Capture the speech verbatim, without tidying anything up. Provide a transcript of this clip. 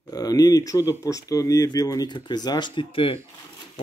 Nije ni čudo pošto nije bilo nikakve zaštite.